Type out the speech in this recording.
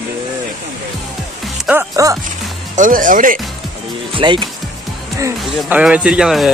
அப்படியே லைக் அவன் வச்சிருக்கான்.